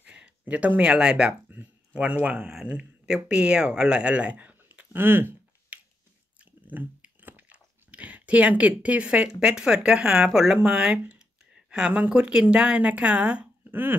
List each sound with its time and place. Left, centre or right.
0.0 s speech: centre
4.9 s a sound: right
6.7 s chewing: right
9.3 s speech: centre
13.7 s speech: right